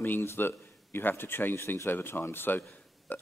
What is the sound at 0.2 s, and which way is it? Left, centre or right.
A man's voice, left.